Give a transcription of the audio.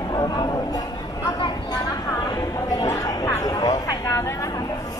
เอาไก่เนื้อนะคะ ค่ะไข่ดาวด้วยนะคะ